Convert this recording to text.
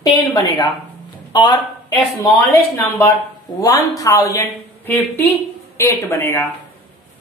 10 बनेगा और smallest number 1058 बनेगा।